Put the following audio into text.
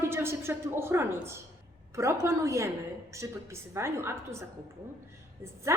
Żeby się przed tym uchronić? Proponujemy przy podpisywaniu aktu zakupu.